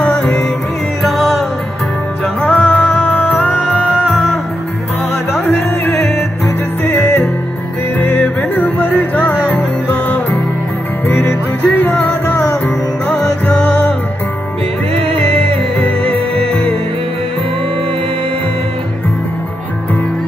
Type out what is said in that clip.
है मेरा जहां, वादा है तुझसे तेरे बिन मर जाऊंगा, फिर तुझे याद आऊंगा जा मेरे।